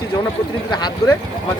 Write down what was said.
জনপ্রতিনিধিদের হাত ধরে আমাদের।